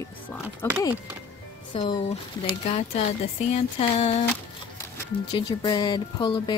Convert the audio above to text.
Sloth. Okay, so they got the Santa, gingerbread, polar bear.